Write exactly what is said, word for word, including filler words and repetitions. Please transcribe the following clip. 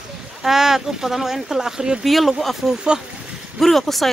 Aad u badan waa in inta la akhriyo biyo lagu afuufo guriga ku.